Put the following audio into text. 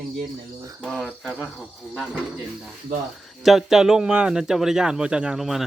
เย็นนะลุง บ่ แต่ว่าห้องน้ำมันเย็นได้ บ่ เจ้าลงมานะ เจ้าบ่ได้ย่านบ่ เจ้าย่างลงมานะ